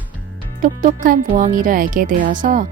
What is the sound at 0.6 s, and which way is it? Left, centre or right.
Speech, right.